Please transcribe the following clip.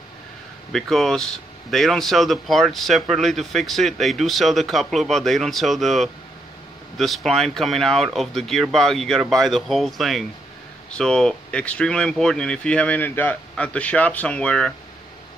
because they don't sell the parts separately to fix it. They do sell the coupler, but they don't sell the spline coming out of the gearbox. You got to buy the whole thing. So extremely important. If you have it at the shop somewhere,